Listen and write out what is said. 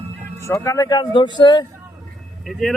সকালে কাজ ধরছে এই যে।